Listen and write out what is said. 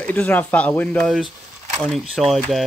It doesn't have fatter windows on each side there.